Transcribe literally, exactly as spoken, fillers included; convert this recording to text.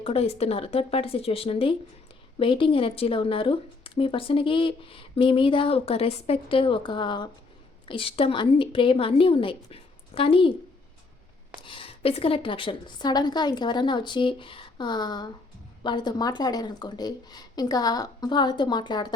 ఎక్కడో ఇస్తున్నారు. Third party situation ఉంది, వెయిటింగ్ ఎనర్జీలో ఉన్నారు. మీ పర్సన్కి మీ మీద ఒక రెస్పెక్ట్, ఒక ఇష్టం, అన్ని ప్రేమ అన్నీ ఉన్నాయి. కానీ ఫిజికల్ అట్రాక్షన్ సడన్గా ఇంకెవరన్నా వచ్చి వాళ్ళతో మాట్లాడారనుకోండి, ఇంకా వాళ్ళతో మాట్లాడతారు.